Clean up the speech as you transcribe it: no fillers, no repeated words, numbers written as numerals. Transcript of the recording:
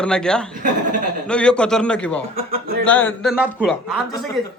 खतरनाक या नाही, हे खतरनाक आहे बाबा. नाही, नाथ खुळा. आमचे सगळे.